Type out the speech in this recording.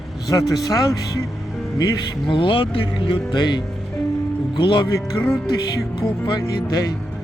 Затесав сі між молодых людей, в голові крутить сі купа ідей.